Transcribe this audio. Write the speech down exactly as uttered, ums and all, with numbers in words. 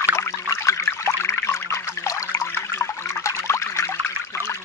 Anus, I have no hair around my anus, my vagina is pretty.